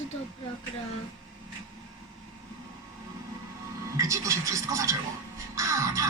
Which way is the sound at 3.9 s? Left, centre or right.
Centre.